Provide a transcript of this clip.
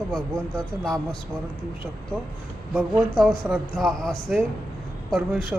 भगवंताचं नामस्मरण देऊ शकतो. भगवंतावर श्रद्धा असेल, परमेश्वर.